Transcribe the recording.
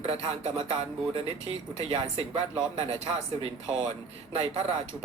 ประธานกรรมการมูลนิธิอุทยานสิ่งแวดล้อมนานาชาติสิรินธรในพระราชูป